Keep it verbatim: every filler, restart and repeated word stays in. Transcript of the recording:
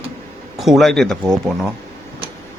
ခိုလိုက်တဲ့သဘောပေါ့နော်။